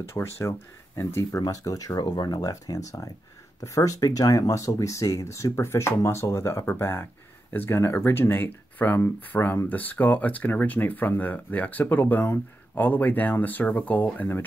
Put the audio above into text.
The torso and deeper musculature over on the left-hand side. The first big giant muscle we see, the superficial muscle of the upper back, is going to originate from the skull. It's going to originate from the occipital bone all the way down the cervical and the